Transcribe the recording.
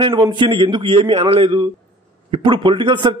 వంశీని ఎందుకు ఏమీ అనలేదు? ఇప్పుడు పొలిటికల్.